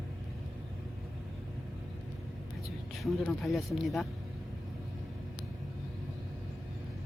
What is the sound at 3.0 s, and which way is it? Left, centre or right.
Speech, centre.